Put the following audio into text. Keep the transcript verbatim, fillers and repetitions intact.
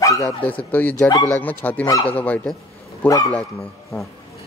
ठीक है, आप देख सकते हो ये जेट ब्लैक में, छाती में हल्का सा वाइट है, पूरा ब्लैक में। हाँ।